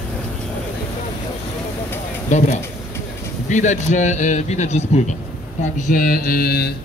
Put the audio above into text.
Dobra. Widać, że spływa. Także.